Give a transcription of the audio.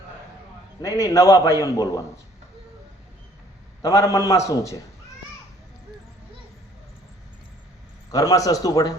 નહીં નહીં, નવા ભાઈઓને બોલવાનું છે. તમારા મનમાં શું છે? ઘરમાં સસ્તું પડે?